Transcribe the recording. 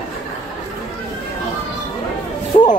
Tuolla.